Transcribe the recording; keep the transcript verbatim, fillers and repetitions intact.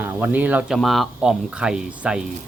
วันนี้เราจะมาอ่อมไข่ใส่